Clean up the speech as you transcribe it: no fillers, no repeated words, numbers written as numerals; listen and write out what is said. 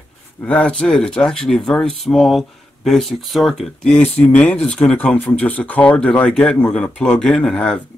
That's it. It's actually a very small basic circuit. The AC mains is going to come from just a card that I get, and we're going to plug in and have